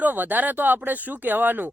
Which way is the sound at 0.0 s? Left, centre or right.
Right.